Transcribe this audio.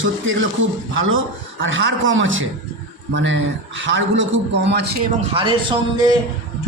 সত্যি এগুলো খুব ভালো। আর হাড় কম আছে, মানে হাড়গুলো খুব কম আছে এবং হাড়ের সঙ্গে।